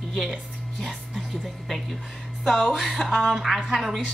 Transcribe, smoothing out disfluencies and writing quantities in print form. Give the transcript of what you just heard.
Yes, yes, thank you, thank you, thank you. So I kind of reached